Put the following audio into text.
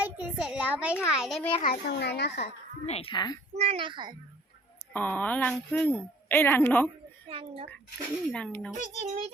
กินเสร็จแล้วไปถ่ายได้ไหมคะตรงนั้นนะคะ ไหนคะ นั่นนะคะ อ๋อรังผึ้งเอ้ยรังนก รังนก นี่รังนก พี่จินไม่